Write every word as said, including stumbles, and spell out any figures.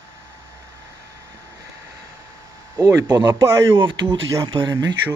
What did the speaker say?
Ой, понапаював тут я перемичок.